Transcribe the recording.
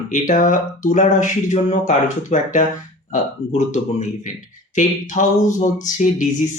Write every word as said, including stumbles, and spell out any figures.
এটা তুলা রাশির জন্য কার্যত একটা গুরুত্বপূর্ণ event. Fifth house হচ্ছে ডিজিজ।